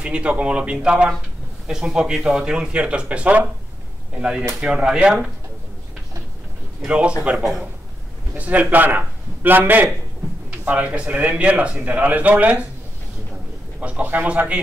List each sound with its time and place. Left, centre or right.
0.0 s speech: centre
6.9 s speech: centre
8.4 s speech: right
13.7 s speech: right